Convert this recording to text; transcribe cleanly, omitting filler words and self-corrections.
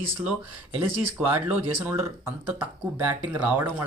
LSG స్క్వాడ్లో Jason holder అంత తక్కువ batting రావడం.